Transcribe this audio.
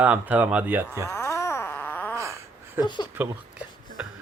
Tamam tamam, hadi yat yat. Tipe bak.